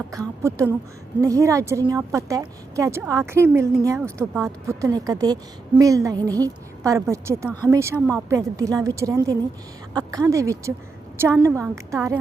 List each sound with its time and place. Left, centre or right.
0.4 s a woman's voice: centre